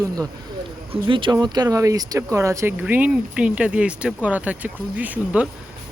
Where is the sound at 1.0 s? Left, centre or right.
Right.